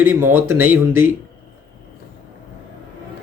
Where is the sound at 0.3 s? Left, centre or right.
Right.